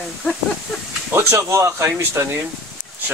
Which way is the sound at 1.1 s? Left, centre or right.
Right.